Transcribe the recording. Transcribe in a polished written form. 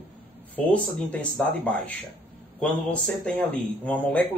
Força de intensidade baixa. Quando você tem ali uma molécula